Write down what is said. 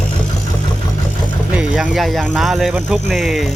นี่อย่างใหญ่อย่างหนาเลยบรรทุกนี่